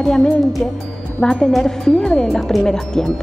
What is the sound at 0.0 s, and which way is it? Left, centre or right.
A woman's voice, left.